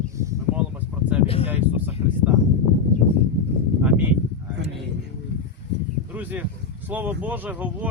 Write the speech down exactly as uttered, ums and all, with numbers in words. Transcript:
Ми молимось про це в ім'я Ісуса Христа. Амінь. Амінь. Друзі, Слово Боже говорить.